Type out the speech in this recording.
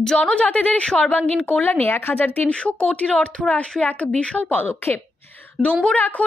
জনজাতিদের সর্বাঙ্গীন কল্যাণে 1300 কোটির অর্থরাশি এক বিশাল পদক্ষেপ। ডুম্বুর এখন।